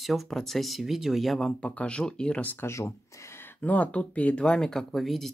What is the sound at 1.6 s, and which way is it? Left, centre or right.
Speech, left.